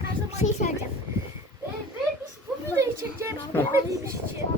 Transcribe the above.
Bir şey söyleyeceğim. Ve biz bu videoyu çekeceğimizi bilmediğimiz için.